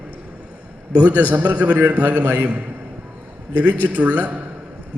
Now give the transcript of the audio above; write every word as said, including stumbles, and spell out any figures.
ബഹുജന സമ്പർക്ക പരിപാടിയുടെ ഭാഗമായും ലഭിച്ചിട്ടുള്ള.